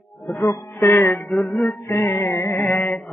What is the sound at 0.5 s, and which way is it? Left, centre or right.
Music, left.